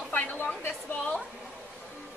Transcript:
Find along this wall.